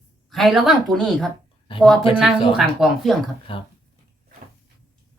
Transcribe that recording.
ให้ระวังตัวนี้ครับ เพราะว่าเพิ่นนั่งอยู่ข้างกองเฟี้ยงครับ ครับ